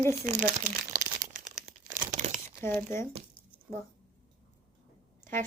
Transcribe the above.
De siz bakın. Şu kağıdı bu. Ters.